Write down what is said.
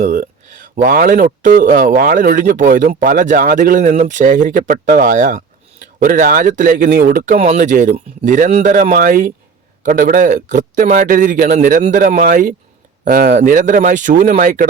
വാളിനൊഴിഞ്ഞു പോയതും പല ജാതികളിൽ നിന്നും ശേഖരിക്കപ്പെട്ടതായ ഒരു രാജ്യത്തിലേക്ക് നീ ഒടുക്കം വന്നു ചേരും. നിരന്തരമായി, കണ്ടോ, ഇവിടെ കൃത്യമായിട്ട് എഴുതിയിരിക്കുകയാണ്, നിരന്തരമായി ശൂന്യമായി.